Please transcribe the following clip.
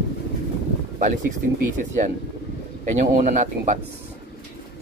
Bali 16 pieces yan. Yan yung una nating batch.